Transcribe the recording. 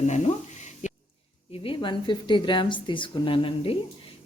ఇవి 150 గ్రామ్స్ తీసుకున్నానండి.